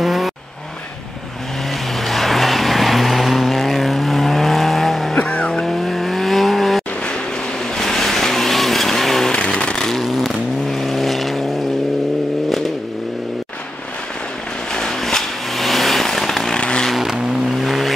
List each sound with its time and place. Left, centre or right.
0.0 s vehicle: centre
2.0 s vehicle: centre
5.1 s vehicle: left
5.6 s vehicle: centre
9.3 s a sound: left
9.8 s vehicle: centre
14.7 s a sound: centre
16.5 s vehicle: centre
16.9 s vehicle: centre